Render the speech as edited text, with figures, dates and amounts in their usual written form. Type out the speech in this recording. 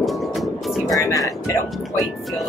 See where I'm at. I don't quite feel